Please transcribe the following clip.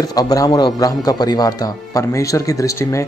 सिर्फ अब्राहम और अब्राहम का परिवार था। परमेश्वर की दृष्टि में।